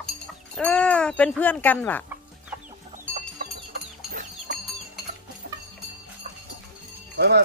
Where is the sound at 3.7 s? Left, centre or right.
Right.